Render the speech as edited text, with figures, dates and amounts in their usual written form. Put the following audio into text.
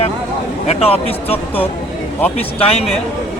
একটা অফিস চত্বর, অফিস টাইমে।